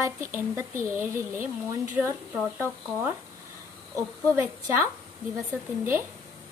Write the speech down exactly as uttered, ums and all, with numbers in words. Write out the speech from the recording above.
തൊള്ളായിരത്തി എൺപത്തി ഏഴിലെ മോൺട്രിയൽ പ്രോട്ടോക്കോൾ ഒപ്പുവെച്ച ദിവസത്തിന്റെ.